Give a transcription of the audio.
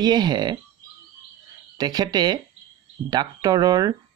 সেয়েহে তেখেতে ডাক্তৰৰ।